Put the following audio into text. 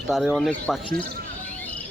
তারে অনেক পাখি।